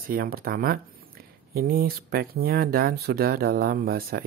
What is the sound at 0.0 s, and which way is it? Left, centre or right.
Speech, right.